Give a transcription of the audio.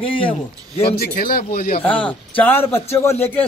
गई है वो गेम से। पबजी खेला है बुआ जी आपने? हाँ, 4 बच्चे को लेके।